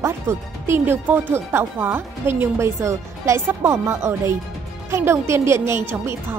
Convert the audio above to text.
Bát Vực, tìm được vô thượng tạo hóa, vậy nhưng bây giờ lại sắp bỏ mạng ở đây. Thanh đồng tiên điện nhanh chóng bị phá.